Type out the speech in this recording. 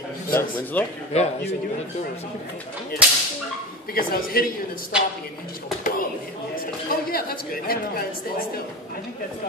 Is that Winslow? Yeah, I looked over. I was like, Because I was hitting you and then stopping, and you just go boom and hit me. I said, oh yeah, that's good. Hit the guy and stand still. I think that's.